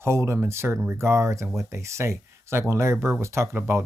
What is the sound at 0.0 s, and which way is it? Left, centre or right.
Speech, right.